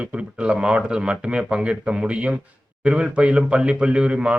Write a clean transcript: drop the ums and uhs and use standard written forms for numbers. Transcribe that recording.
குறிப்பிட்டுள்ள மாவட்டத்தில் மட்டுமே பங்கேற்க முடியும். பிரிவில் பயிலும் பள்ளி, கல்லூரி.